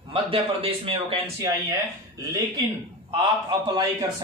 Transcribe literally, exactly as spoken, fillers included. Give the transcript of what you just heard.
मध्य प्रदेश में वैकेंसी आई है, लेकिन आप अप्लाई कर सकते।